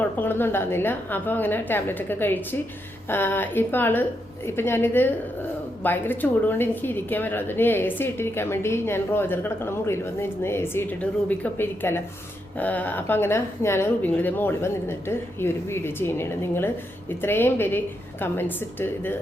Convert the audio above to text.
കുഴപ്പങ്ങളൊന്നും ഉണ്ടാകുന്നില്ല. അപ്പോൾ അങ്ങനെ ടാബ്ലറ്റൊക്കെ കഴിച്ച് ഇപ്പോൾ ഞാനിത് ഭയങ്കര ചൂട് കൊണ്ട് എനിക്ക് ഇരിക്കാൻ പറ്റില്ല. അതിന് AC ഇട്ടിരിക്കാൻ വേണ്ടി ഞാൻ റോജർ കിടക്കണ മുറിയിൽ വന്നിരുന്ന് AC ഇട്ടിട്ട് റൂബിക്കൊപ്പം ഇരിക്കാമല്ലോ. അപ്പം അങ്ങനെ ഞാൻ റൂബിങ്ങളുടെ മോളിൽ വന്നിരുന്നിട്ട് ഈ ഒരു വീഡിയോ ചെയ്യുന്നതാണ്. നിങ്ങൾ ഇത്രയും പേര് കമൻസ് ഇട്ട് ഇത്